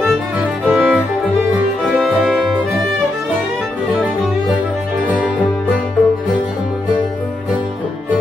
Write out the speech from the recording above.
(no speech)